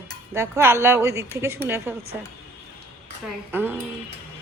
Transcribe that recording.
দেখো, আল্লাহ ওই দিক থেকে শুনে ফেলছে।